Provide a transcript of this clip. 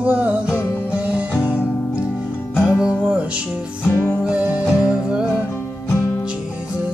Other name. I will worship forever. Jesus.